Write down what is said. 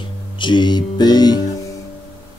G, B.